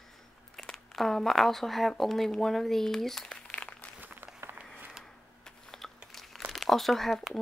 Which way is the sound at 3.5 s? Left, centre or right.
Left.